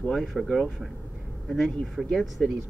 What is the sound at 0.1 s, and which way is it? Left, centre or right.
Speech, centre.